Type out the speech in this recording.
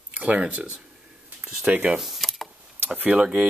clearances. Just take a feeler gauge.